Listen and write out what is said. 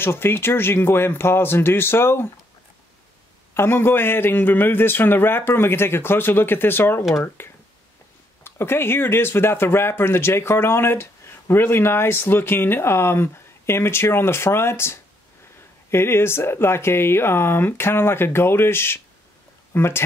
Features, you can go ahead and pause and do so. I'm going to go ahead and remove this from the wrapper and we can take a closer look at this artwork. Okay, here it is without the wrapper and the Jcard on it. Really nice looking image here on the front. It is like a kind of like a goldish metallic.